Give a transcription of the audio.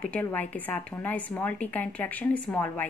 Capital Y के साथ होना, स्मॉल टी का interaction small Y.